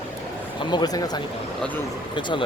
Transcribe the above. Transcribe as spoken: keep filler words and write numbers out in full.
밥 먹을 생각하니까. 아주 괜찮아요.